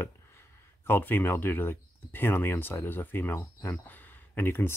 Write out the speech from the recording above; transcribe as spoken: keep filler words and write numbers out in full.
Called female due to the pin on the inside is a female pin. And you can